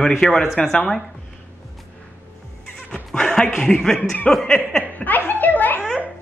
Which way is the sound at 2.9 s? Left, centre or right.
Centre.